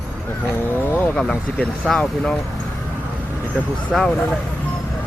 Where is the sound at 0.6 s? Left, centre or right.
Left.